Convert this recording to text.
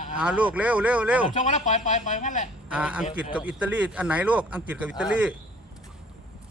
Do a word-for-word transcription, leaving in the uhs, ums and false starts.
อ่าลูกเร็วเร็วเร็ว ชกมาแล้วปล่อยปล่อยปล่อยงั้นแหละ อ่าอังกฤษกับอิตาลีอันไหนลูกอังกฤษกับอิตาลี